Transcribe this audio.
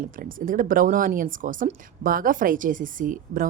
Friends. ఎందుకంటే brown onions కోసం బాగా ఫ్రై చేసేసి బ్రౌన్.